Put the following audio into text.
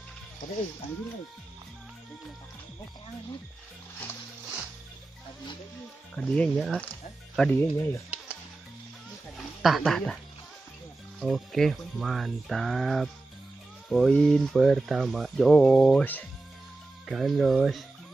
Ada anjing euy. Kadieu nya, kadieu nya ya. Tah tah tah. Oke, mantap. Poin pertama, jos. Gandos.